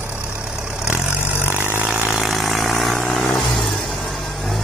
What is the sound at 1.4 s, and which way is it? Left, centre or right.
Vehicle, right.